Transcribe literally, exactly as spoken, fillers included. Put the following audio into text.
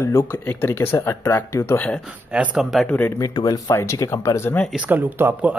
Look एक तरीके से अट्रैक्टिव तो है as compare to Redmi twelve five G के कंपैरिजन में। इसका लुक तो आपको।